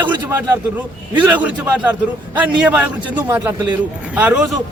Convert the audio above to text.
గురించి మాట్లాడుతున్నారు, నిధుల గురించి మాట్లాడుతున్నారు, ఆ నియమాల గురించి ఎందుకు మాట్లాడతలేరు? ఆ రోజు.